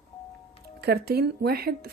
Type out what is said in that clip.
كارتين، واحد.